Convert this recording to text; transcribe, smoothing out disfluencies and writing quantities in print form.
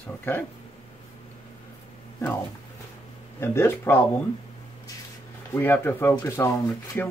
Okay? Now, in this problem, we have to focus on